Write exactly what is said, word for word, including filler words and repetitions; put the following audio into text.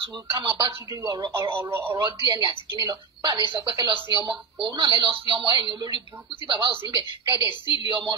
Ká máa bá tún ọ̀rọ̀ ọ̀rọ̀ ọ̀rọ̀ D N A àti kinní lọ. Báà lè sọ pé fẹ́ lọ sin ọmọ òun náà lẹ́ lọ sin ọmọ ẹ̀yìn olórí burúkú tí bàbá ò sí ń bẹ̀ kẹ́dẹ̀ sí ilé ọmọ.